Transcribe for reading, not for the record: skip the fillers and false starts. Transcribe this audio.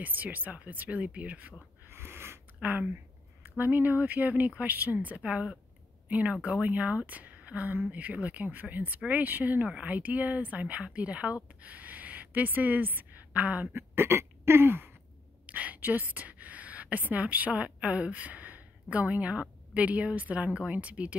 To yourself. It's really beautiful. Let me know if you have any questions about, you know, going out. If you're looking for inspiration or ideas, I'm happy to help. This is just a snapshot of going out videos that I'm going to be doing.